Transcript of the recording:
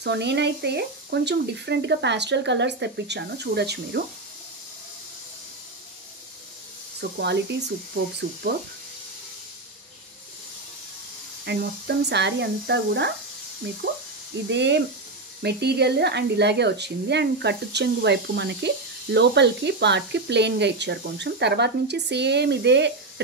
So నేనైతే కొంచెం డిఫరెంట్గా ప్యాస్టల్ కలర్స్ తెప్పించాను, చూడొచ్చు మీరు. So quality super super. And మొత్తం శారీ అంతా కూడా మీకు ఇదే మెటీరియల్ అండ్ ఇలాగే వచ్చింది. అండ్ కట్టు చెంగు వైపు మనకి లోపలికి పార్ట్కి ప్లెయిన్గా ఇచ్చారు కొంచెం. తర్వాత నుంచి సేమ్ ఇదే.